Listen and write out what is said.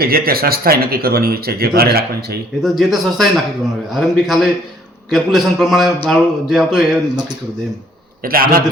જે તે સંસ્થાએ નક્કી કરવાની હોય છે જે ભાડે રાખવાની છે એ? એ તો જે તે સંસ્થાએ નક્કી કરવાનું હોય. આરએનબી ખાલી કેલ્ક્યુલેશન પ્રમાણે ભાડું જે આવતું હોય એ નક્કી કરી દે એમ. એટલે આમાં.